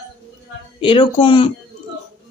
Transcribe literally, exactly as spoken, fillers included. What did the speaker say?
এরকম।